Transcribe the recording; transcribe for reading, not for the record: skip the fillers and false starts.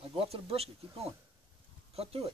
I go up to the brisket. Keep going. Cut to it.